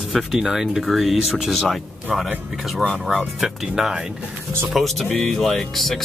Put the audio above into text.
59 degrees, which is ironic because we're on Route 59. It's supposed to be like 6